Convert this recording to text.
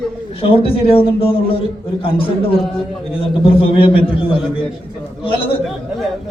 Shot ശരിയാവുന്നുണ്ടോ എന്നുള്ള ഒരു concern പുറത്ത് വിനീതേട്ടൻ പെർഫോം ചെയ്യാൻ പറ്റില്ല. നല്ലത്.